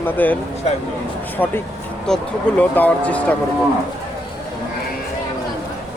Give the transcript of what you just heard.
আপনাদের সঠিক তথ্যগুলো দেওয়ার চেষ্টা করব।